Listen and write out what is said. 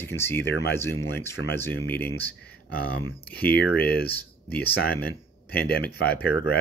You can see there are my Zoom links for my Zoom meetings. Here is the assignment, Pandemic 5 paragraph.